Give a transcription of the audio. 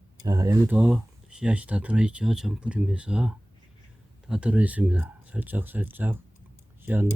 자, 여기도 씨앗이 다 들어있죠. 전뿌림에서 다 들어있습니다. 살짝 살짝 씨앗.